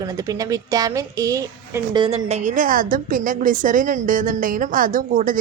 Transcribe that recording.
പിന്നെ vitamin E ഉണ്ട് എന്നുണ്ടെങ്കിൽ അതും, പിന്നെ ഗ്ലിസറിൻ ഉണ്ട് എന്നുണ്ടെങ്കിലും അതും കൂടെ.